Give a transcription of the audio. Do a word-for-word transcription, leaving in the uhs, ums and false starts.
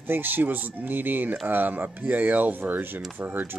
I think she was needing um, a P A L version for her.